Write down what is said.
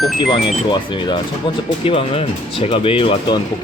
뽑기방에 들어왔습니다. 첫 번째 뽑기방은 제가 매일 왔던.